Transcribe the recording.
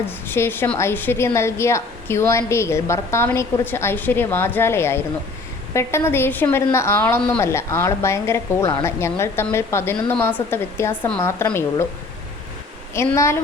ശേഷം ഐശ്വര്യ നൽകിയ Q&Aയിൽ ഭർത്താവിനെക്കുറിച്ച് ഐശ്വര്യ വാചാലയായിരുന്നു. പെട്ടെന്ന് ദേഷ്യം വരുന്ന ആളൊന്നുമല്ല, ആള് ഭയങ്കര കൂളാണ്. ഞങ്ങൾ തമ്മിൽ 11 മാസത്തെ വ്യത്യാസം മാത്രമേയുള്ളൂ. എന്നാലും.